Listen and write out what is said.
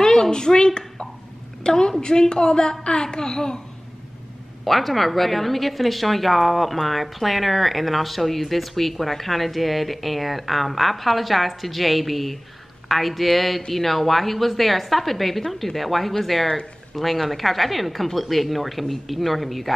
Don't drink all that alcohol. Well, I'm talking about rubbing. Let me get finished showing y'all my planner, and then I'll show you this week what I kind of did. And I apologize to JB. I did, you know, while he was there, stop it, baby, don't do that. While he was there laying on the couch, I didn't completely ignore him, you guys.